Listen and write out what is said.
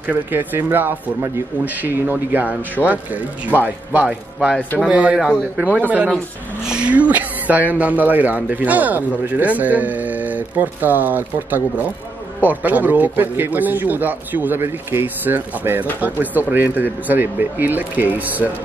Perché sembra a forma di uncino, di gancio, eh. Ok, G. Vai, vai, vai, stai andando alla grande. Per il momento stai andando alla grande fino alla battuta precedente. Questo è il porta GoPro. Porta GoPro, perché questo si usa per il case aperto. Questo praticamente sarebbe il case.